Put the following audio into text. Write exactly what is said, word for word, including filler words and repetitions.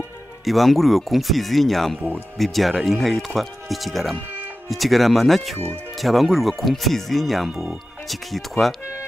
Ibanguriwe ku mfizi y'inyambo bibyara inka yitwa ikigarama. Ikigarama nacyo cyabangurirwa ku mfizi y'inyambo kikitwa.